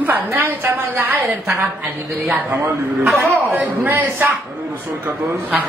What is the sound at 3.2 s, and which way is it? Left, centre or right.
A woman's voice, right.